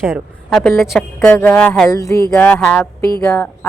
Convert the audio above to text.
ఆ పిల్ల చక్కగా హెల్తీగా హ్యాపీగా.